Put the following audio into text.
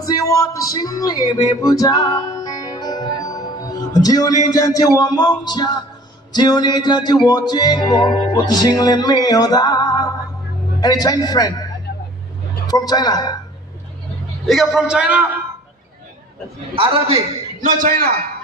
在我的心里比不着，只有你占据我梦想，只有你占据我结果，我的心里没有他。Any Chinese friend from China? You got from China? Arabic, no China.